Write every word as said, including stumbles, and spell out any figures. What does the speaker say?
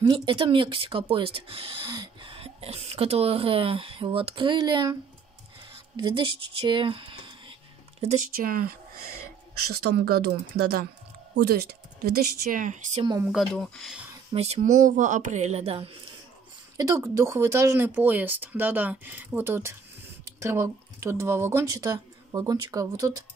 Это Мексика поезд, который его открыли в две тысячи, две тысячи шестом году, да-да. Ой, то есть в две тысячи седьмом году, восьмого апреля, да. Это двухэтажный поезд, да-да. Вот тут, тут два вагончика, вагончика, вот тут.